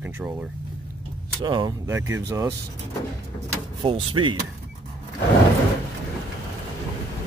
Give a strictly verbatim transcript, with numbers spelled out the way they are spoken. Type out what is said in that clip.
Controller. So that gives us full speed.